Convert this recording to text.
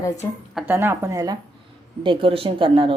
करायचं. आता ना आपण ह्याला डेकोरेशन करणार आहोत.